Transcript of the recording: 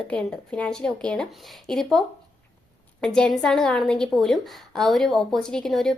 ഒക്കെ ഉണ്ട്, ഫിനാൻഷ്യലി ഓക്കെയാണ്. ഇതിപ്പോൾ ജെൻസാണ് കാണുന്നെങ്കിൽ പോലും ആ ഒരു ഓപ്പോസിറ്റ് ഇരിക്കുന്ന ഒരു